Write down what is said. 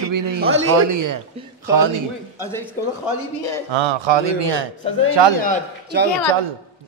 भी नहीं है, खाली है, खाली। अच्छा, इसका मतलब खाली भी है। हाँ, खाली भी है। चल चल चल।